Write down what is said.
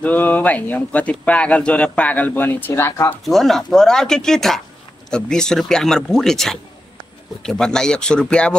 दो भाई हम कथी पागल जोरे पागल बनी छी राख। जो ना तोरा आर के की था तो 20 रुपया हमर बूढ़े छल, ओके बदला 100 रुपया।